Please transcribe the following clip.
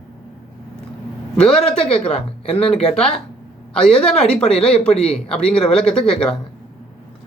விவரத்தை கேட்குறாங்க. என்னன்னு கேட்டால் அது எதன் அடிப்படையில் எப்படி அப்படிங்கிற விளக்கத்தை கேட்குறாங்க.